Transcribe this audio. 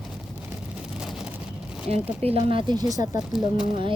Ayan, tupi lang natin siya sa tatlo mga.